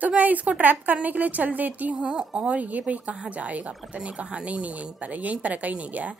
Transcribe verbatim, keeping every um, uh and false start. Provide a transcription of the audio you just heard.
तो मैं इसको ट्रैप करने के लिए चल देती हूँ। और ये भाई कहाँ जाएगा पता नहीं कहाँ, नहीं नहीं यहीं पर है, यहीं पर है, कहीं नहीं गया है।